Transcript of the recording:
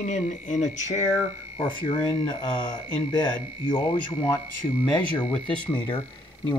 In a chair or if you're in bed, you always want to measure with this meter, and you